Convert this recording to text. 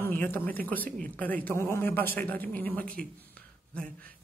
A minha também tem que conseguir. Peraí, então vamos rebaixar a idade mínima aqui, né?